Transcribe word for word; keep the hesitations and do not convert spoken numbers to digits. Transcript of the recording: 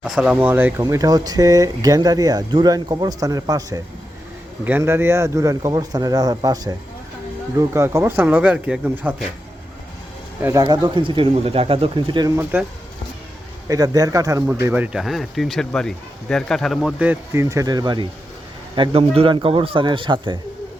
আসসালামু আলাইকুম। এটা হচ্ছে গেন্ডারিয়া জুরাইন কবরস্থানের পাশে, গেন্ডারিয়া জুরাইন কবরস্থানের পাশে, ঢুকা কবরস্থান লগে আর কি, একদম সাথে। ঢাকা দক্ষিণ সিটির মধ্যে, ঢাকা দক্ষিণ সিটির মধ্যে। এটা দেড় কাঠার মধ্যে এই বাড়িটা, হ্যাঁ, তিন সেট বাড়ি, দেড় কাঠার মধ্যে তিন সেটের বাড়ি, একদম জুরাইন কবরস্থানের সাথে।